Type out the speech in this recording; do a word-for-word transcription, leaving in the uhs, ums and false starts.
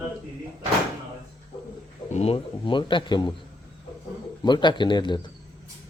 मग मग टाके मग मग टाके नेरलेत.